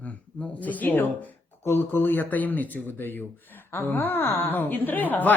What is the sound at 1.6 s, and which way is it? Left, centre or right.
Speech, left.